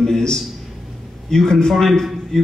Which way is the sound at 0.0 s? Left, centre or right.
Centre.